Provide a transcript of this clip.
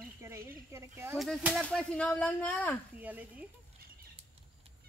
No quiere ir, si quiere que haga. Pues decirle pues si no hablas nada. Sí, ya le dije.